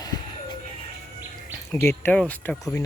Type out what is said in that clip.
গেটটার অবস্থা খুবই।